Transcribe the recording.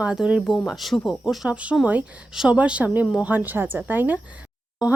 আদরের বৌমা শুভ, ও সবসময় সবার সামনে মহান সাজা, তাই না?